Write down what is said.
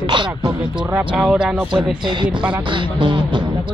Track, porque tu rap ahora no puede seguir para atrás.